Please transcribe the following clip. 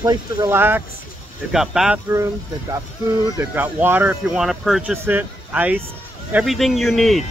Place to relax. They've got bathrooms, they've got food, they've got water if you want to purchase it, ice, everything you need.